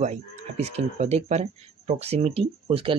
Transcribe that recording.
आप स्क्रीन पर देख पा रहे हैं प्रॉक्सिमिटी, उसका।